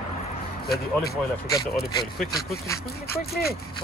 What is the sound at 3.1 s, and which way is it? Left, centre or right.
Speech, left.